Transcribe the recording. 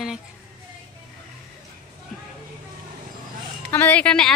আমাদের এখানে।